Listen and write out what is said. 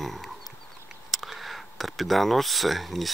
Торпедоносцы не